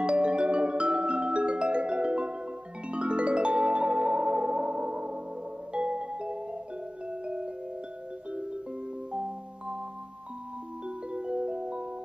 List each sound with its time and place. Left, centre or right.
0.0 s music: right
9.1 s music: right
11.1 s music: right